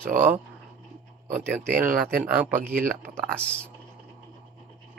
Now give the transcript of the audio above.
So, unti-untiin lang natin ang paghila pataas.